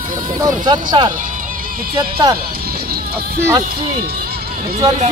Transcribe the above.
70, 75, 80।